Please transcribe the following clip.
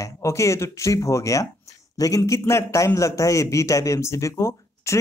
Okay, ये तो trip हो गया, लेकिन कितना टाइम लगता है ये B type MCB को ट्रिप।